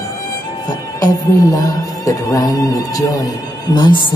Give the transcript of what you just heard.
For every laugh that rang with joy, my